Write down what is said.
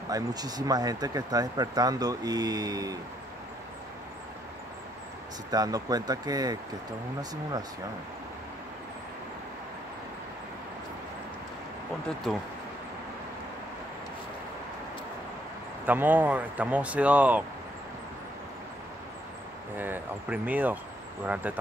Hay muchísima gente que está despertando y se está dando cuenta que esto es una simulación. Ponte tú. Estamos siendo oprimidos durante